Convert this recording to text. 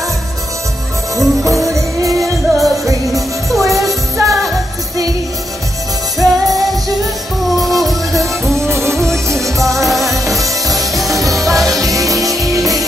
Who put in the breeze, we're sad to see treasures for the poor to find. If I leave.